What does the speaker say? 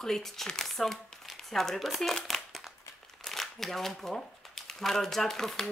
Chocolate Chips. Si apre così, vediamo un po'. Ma già il profumo.